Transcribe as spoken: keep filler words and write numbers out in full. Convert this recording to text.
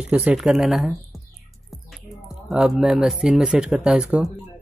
इसको सेट कर लेना है। अब मैं मशीन में सेट करता हूँ इसको।